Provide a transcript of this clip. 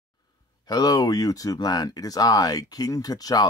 Hello, YouTube land. It is I, King T'Challa.